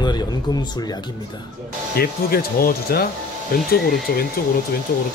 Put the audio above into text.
오늘의 연금술 약입니다. 예쁘게 저어주자. 왼쪽 오른쪽 왼쪽 오른쪽 왼쪽 오른쪽.